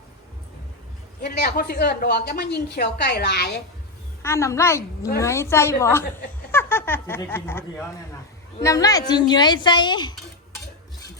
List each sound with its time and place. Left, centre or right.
1.2 s a woman's voice: left
4.2 s a woman's voice: centre